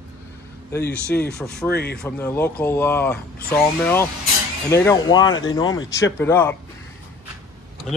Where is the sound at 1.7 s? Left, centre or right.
Left.